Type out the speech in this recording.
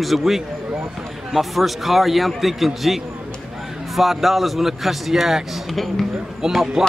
A week. My first car, yeah, I'm thinking Jeep. $5 when the custody asks. On my block.